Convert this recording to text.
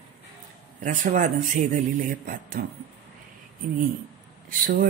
ரசவாதம் செய்த லீலையை பார்த்தோம். இனி.